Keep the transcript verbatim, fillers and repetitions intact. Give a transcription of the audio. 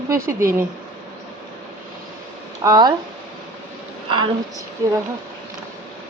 বেশি দিইনি। আর আর হচ্ছে কি দেখো।